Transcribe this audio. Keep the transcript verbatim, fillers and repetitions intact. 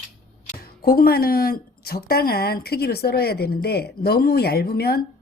고구마는 적당한 크기로 썰어야 되는데 너무 얇으면